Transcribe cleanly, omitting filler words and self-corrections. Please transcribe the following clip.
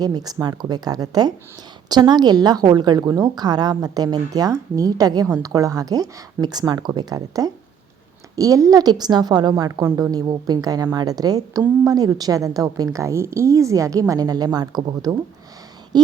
Mix ಮಾಡ್ಕೋಬೇಕಾಗತ್ತೆ. ಚೆನ್ನಾಗಿ ಎಲ್ಲ ಹೋಳ್ಗಳಿಗೂ ಖಾರ ಮತ್ತು ಮೆಂತ್ಯ ನೀಟಾಗಿ ಹೊಂದ್ಕೊಳ್ಳೋ ಹಾಗೆ ಮಿಕ್ಸ್ ಮಾಡ್ಕೋಬೇಕಾಗತ್ತೆ. ಈ ಎಲ್ಲ ಟಿಪ್ಸ್ನ ಫಾಲೋ ಮಾಡಿಕೊಂಡು ನೀವು ಉಪ್ಪಿನಕಾಯಿನ ಮಾಡಿದ್ರೆ ತುಂಬಾ ರುಚಿಯಾದಂಥ ಉಪ್ಪಿನಕಾಯಿ ಈಸಿಯಾಗಿ ಮನೆಯಲ್ಲೇ ಮಾಡ್ಕೋಬಹುದು. ಈ